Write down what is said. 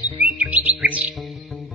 (no speech)